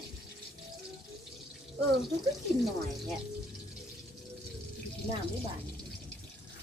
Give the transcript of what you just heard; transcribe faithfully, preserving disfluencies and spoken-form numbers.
เออมันก็กินหน่อยเนี่ย กินน้ำไม่บาน